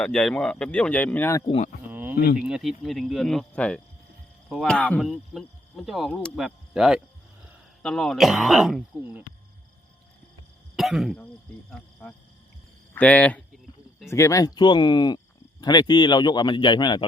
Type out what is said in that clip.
ใหญ่มันก็แป๊บเดียวมันใหญ่ไม่นานกุ้งอ่ะ อ๋อไม่ถึงอาทิตย์ไม่ถึงเดือนเนาะ ใช่ เพราะว่ามันจะออกลูกแบบ ใช่ ตลอดเลย กุ้งเนี่ย น้องตีอ่ะไป แต่ กินกุ้งเต้น สังเกตไหมช่วงครั้งแรกที่เรายกอะมันใหญ่ใช่ไหมล่ะตอน